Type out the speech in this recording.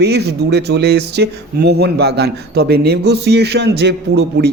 বেশ দূরে চলে এসছে মোহনবাগান। তবে নেগোসিয়েশন যে পুরোপুরি